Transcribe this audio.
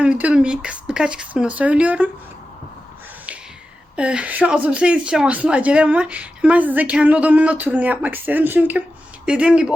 Videonun birkaç kısmını söylüyorum. Şu an otobüse yetişeceğim aslında, acelem var. Hemen size kendi odamın da turunu yapmak istedim. Çünkü dediğim gibi.